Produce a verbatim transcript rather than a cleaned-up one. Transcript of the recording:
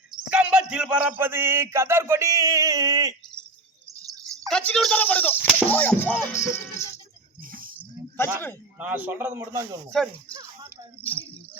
கம்பத்தில் பறப்பது கதர் கொடி. கட்சி கொடுத்தாலும் படுக்கும். கட்சி. நான் சொல்றது மட்டும் தான் சொல்லணும். சரி.